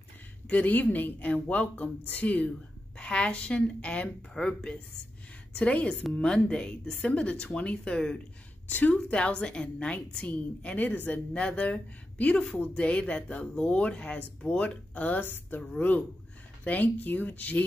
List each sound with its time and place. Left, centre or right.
0.5 s a woman's voice: left
4.3 s speech: centre
5.5 s speech: left
8.6 s a woman's voice: left
9.1 s speech: left
16.6 s a woman's voice: left